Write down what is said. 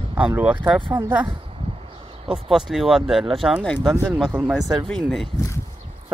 Għamlu aktar fonda u f'post li huwa d-dell, għax hawnhekk dan l-ilma kull ma jservini.